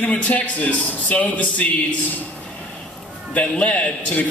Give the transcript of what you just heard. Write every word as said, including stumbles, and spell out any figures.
Texas sowed the seeds that led to the